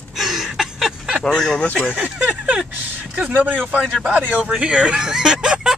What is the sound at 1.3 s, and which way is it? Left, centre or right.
Speech, centre.